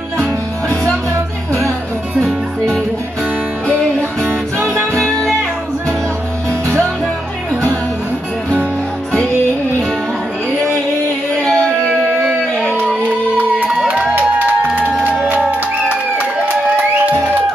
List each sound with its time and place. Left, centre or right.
2.1 s music: centre
4.6 s music: left
11.4 s music: centre
14.1 s music: right